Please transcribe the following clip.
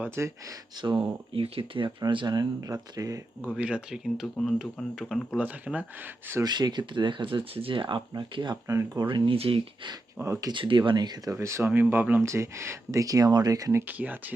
বাজে। সো ইউকেতে আপনারা জানেন রাত্রে, গভীর রাত্রে কিন্তু কোনো দোকান টোকান খোলা থাকে না। সো সেই ক্ষেত্রে দেখা যাচ্ছে যে আপনাকে আপনার ঘরে নিজেই কিছু দিয়ে বানিয়ে খেতে হবে। সো আমি ভাবলাম যে দেখি আমার এখানে কি আছে।